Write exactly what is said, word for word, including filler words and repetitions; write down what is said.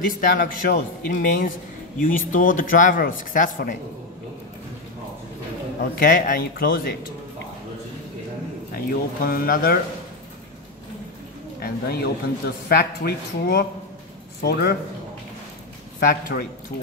This dialog shows, it means you install the driver successfully. Okay, and you close it. And you open another, and then you open the factory tool folder, factory tool.